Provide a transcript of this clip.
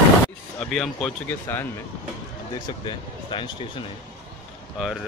अभी हम पहुंच चुके हैं सायन में, आप देख सकते हैं सायन स्टेशन है। और।